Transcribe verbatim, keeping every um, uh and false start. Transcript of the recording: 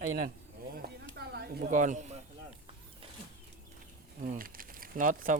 ไอ้นั่น อุปกรณ์ อืม น็อตส